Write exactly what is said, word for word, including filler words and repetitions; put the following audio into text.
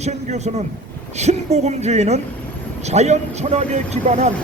신 교수는 신복음주의는 자연 철학에 기반한.